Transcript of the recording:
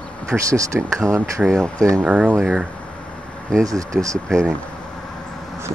Persistent contrail thing earlier. This is dissipating. So